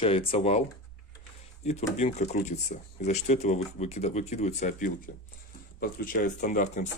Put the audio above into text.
Включается вал, и турбинка крутится. И за счет этого выкидываются опилки. Подключают стандартным.